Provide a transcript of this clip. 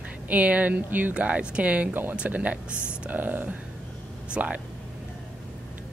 And you guys can go on to the next slide.